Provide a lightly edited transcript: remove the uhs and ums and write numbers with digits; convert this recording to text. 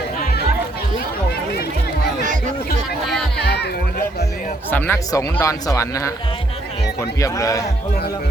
สำนักสงฆ์ดอนสวรรค์นะฮะ โอ้คนเพียบเลย